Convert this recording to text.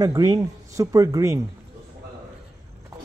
Green, super green.